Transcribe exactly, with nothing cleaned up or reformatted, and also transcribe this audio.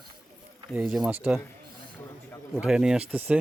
এই যে মাছটা উঠায় নিয়ে আসতেছে।